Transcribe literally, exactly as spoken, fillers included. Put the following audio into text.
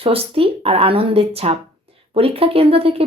স্বস্তি আর আনন্দের ছাপ। পরীক্ষা কেন্দ্র থেকে।